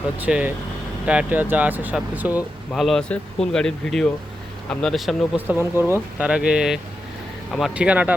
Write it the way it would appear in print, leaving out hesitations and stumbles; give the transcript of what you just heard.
হচ্ছে tyre tyre যা আছে সব কিছু ভালো আছে। ফুল গাড়ির ভিডিও আপনাদের সামনে উপস্থাপন করব। তার আগে আমার ঠিকানাটা।